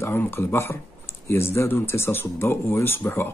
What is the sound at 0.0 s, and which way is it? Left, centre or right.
Speech, left.